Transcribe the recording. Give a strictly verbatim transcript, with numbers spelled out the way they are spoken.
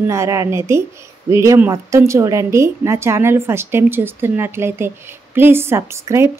అనేది వీడియో మొత్తం చూడండి. నా channel first time చూస్తున్నట్లయితే ప్లీజ్ సబ్స్క్రైబ్.